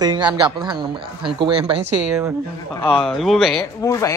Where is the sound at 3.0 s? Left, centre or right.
Centre.